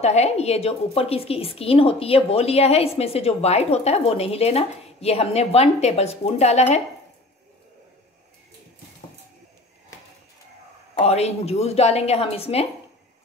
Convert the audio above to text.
है। ये जो ऊपर की इसकी स्किन होती है वो लिया है, इसमें से जो वाइट होता है वो नहीं लेना। ये हमने 1 टेबलस्पून डाला है। ऑरेंज जूस डालेंगे हम इसमें।